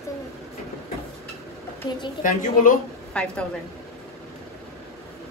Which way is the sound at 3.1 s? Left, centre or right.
Centre.